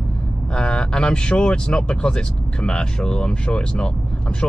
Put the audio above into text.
And I'm sure it's not because it's commercial. I'm sure it's not. I'm sure